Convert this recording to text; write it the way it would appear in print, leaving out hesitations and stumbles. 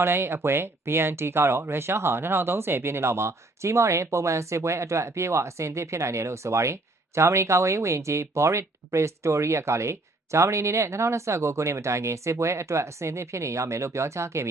ောက်လှမ်းရေးအဖွဲ့ BND ကတော့ရုရှားဟာ2030ပြည့်နှစ်လောက်မှာကြီးမားတဲ့ပုံမှန်စစ်ပွဲအတွက်အပြည့်အဝအဆင်သင့်ဖြစ်နိုင်တယ်လို့ဆိုပါတယ်။ဂျာမနီကာကွယ်ရေးဝန်ကြီး Boris Pistorius ကလည်းဂျာမနီအနေနဲ့2029ခုနှစ်မတိုင်ခင်စစ်ပွဲအတွက်အဆင်သင့်ဖြစ်နေရမယ်လို့ပြောကြားခဲ့ပြီး။